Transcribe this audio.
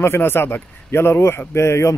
ما فينا أساعدك، يلا روح بيوم.